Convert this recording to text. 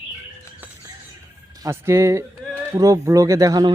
আজকে পুরো ব্লগে দেখানো।